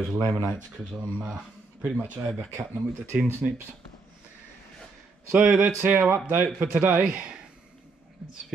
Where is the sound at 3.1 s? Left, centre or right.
Centre.